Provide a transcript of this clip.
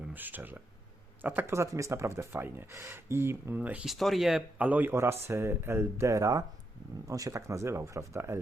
Szczerze. A tak poza tym jest naprawdę fajnie. I historię Aloy oraz Eldera, on się tak nazywał, prawda?